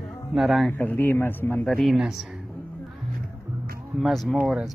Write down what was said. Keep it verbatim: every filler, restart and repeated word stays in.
Naranjas, limas, mandarinas, más moras.